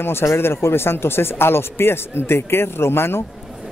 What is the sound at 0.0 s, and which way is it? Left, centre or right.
A man's voice, left.